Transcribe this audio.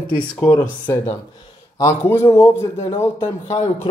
Skoro 7. Ako uzmemo u obzir da je na all time high.